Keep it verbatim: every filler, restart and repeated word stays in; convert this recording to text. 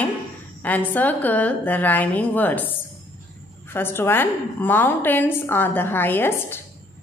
And circle the rhyming words. First one, mountains are the highest.